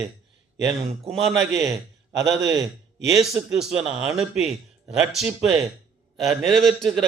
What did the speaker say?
என் குமாரனாகிய, அதாவது இயேசு கிறிஸ்துவை நான் அனுப்பி ரட்சிப்பை நிறைவேற்றுகிற.